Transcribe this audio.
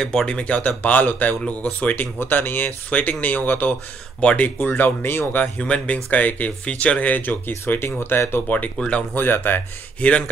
Body में क्या होता है, बाल होता है, उन लोगों को स्वेटिंग होता नहीं है। स्वेटिंग नहीं होगा तो body cool down नहीं होगा। ह्यूमन बींग्स का एक फीचर है जो कि स्वेटिंग होता है तो body cool down हो जाता है। हिरन।